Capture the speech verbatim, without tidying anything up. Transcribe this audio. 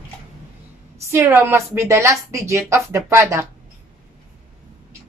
Zero must be the last digit of the product.